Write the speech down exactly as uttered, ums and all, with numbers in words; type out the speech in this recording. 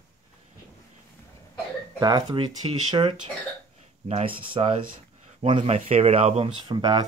Bathory t-shirt, nice size. One of my favorite albums from Bathory.